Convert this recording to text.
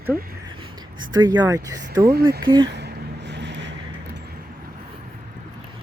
Тут стоять столики.